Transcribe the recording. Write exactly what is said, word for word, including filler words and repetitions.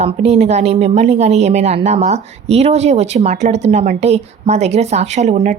కంపెనీని కానీ మిమ్మల్ని కానీ ఏమైనా అన్నామా? ఈ రోజే వచ్చి మాట్లాడుతున్నామంటే మా దగ్గర సాక్ష్యాలు ఉన్నట్టు.